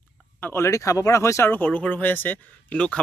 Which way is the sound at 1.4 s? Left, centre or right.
Left.